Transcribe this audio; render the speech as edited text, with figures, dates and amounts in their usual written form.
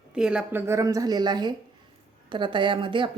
तेल आपलं गरम झालेलं आहे. तर आता यामध्ये आपलं.